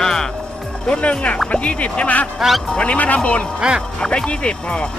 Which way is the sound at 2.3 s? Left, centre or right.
Centre.